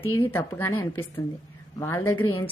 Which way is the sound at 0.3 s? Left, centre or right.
Centre.